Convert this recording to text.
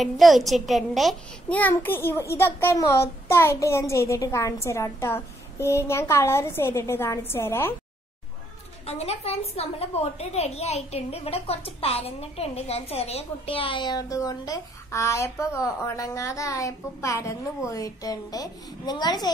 Red ഒഴിച്ചിട്ടുണ്ട്. ഇനി നമുക്ക് ഇതൊക്കെ മൊത്തമായിട്ട് ഞാൻ ചെയ്തിട്ട് കാണിച്ചു തരാം കേട്ടോ. ഈ ഞാൻ കളർ ചെയ്തിട്ട് കാണിച്ചു തരാം. അങ്ങനെ ഫ്രണ്ട്സ്, നമ്മുടെ ബോട്ട് റെഡി ആയിട്ടുണ്ട്. ഇവിടെ കുറച്ച് പരന്നിട്ടുണ്ട്. ഞാൻ ചെറിയ കുട്ടിയായതുകൊണ്ട് ആയപ്പോ ഉണങ്ങാതെ ആയപ്പോ പരന്നു പോയിട്ടുണ്ട്. നിങ്ങൾ.